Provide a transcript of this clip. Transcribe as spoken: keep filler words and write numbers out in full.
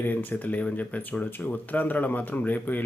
Rains అయితే లేవని చెప్పేసి చూడొచ్చు. ఉత్తరాంధ్రలో మాత్రం రేపు.